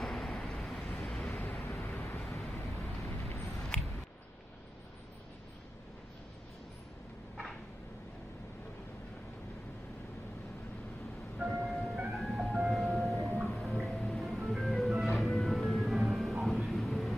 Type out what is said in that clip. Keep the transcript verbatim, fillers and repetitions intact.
(no speech)